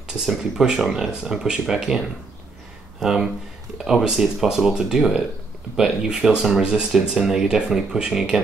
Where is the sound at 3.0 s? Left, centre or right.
Centre.